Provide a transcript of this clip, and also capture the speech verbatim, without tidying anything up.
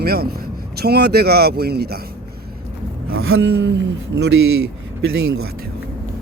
보면 청와대가 보입니다. 아, 한누리 빌딩인 것 같아요.